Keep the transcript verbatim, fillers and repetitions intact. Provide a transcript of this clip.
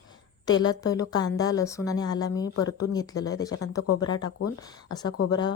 तेलात पहिलो कांदा, लसूण आणि आला मी परतून घेतलेलं आहे. त्याच्यानंतर खोबरा टाकून असा खोबरा.